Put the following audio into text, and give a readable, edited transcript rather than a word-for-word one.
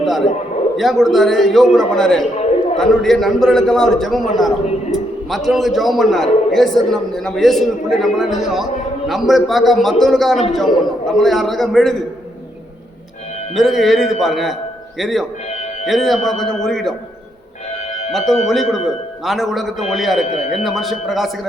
கொடுத்தாரு. ஏன் கொடுத்தாரு? யோபு என்ன பண்ணாரு? தன்னுடைய நண்பர்களுக்கெல்லாம் அவர் ஜெபம் பண்ணாராம். மற்றவங்களுக்கு ஜெபம் பண்ணார். இயேசு நம்ம இயேசு பிள்ளை நம்மளாம் என்ன செய்யணும்? நம்மளை பார்க்க மற்றவங்களுக்காக நம்ம ஜெபம் பண்ணோம். நம்மளை யாருனாக்கா மெழுகு எரியுது பாருங்க, எரியும். எரிஞ்ச அப்புறம் கொஞ்சம் உருகிடும். மற்றவங்க ஒளி கொடுக்கும். நானே உலகத்தை ஒளியா இருக்கிறேன், என்ன மனுஷன் பிரகாசிக்கிற.